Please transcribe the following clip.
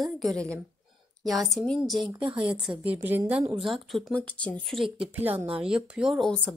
Görelim. Yasemin, Cenk ve Hayat'ı birbirinden uzak tutmak için sürekli planlar yapıyor olsa.